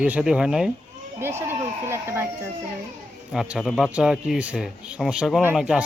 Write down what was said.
বিয়ে শাদী হয় নাই? বিয়ে শাদী হয়েছিল, একটা বাচ্চা আছে ভাই। আচ্ছা, তো বাচ্চা কি হয়েছে, সমস্যা কোনো নাকি?